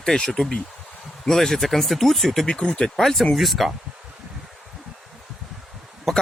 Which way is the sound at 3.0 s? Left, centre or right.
Centre.